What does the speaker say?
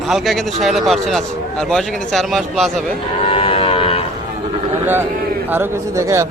হালকা কিন্তু সাইলে পার্সেন্ট আছে, আর বয়সে কিন্তু 4 মাস প্লাস হবে। আমরা আরও কিছু দেখাই।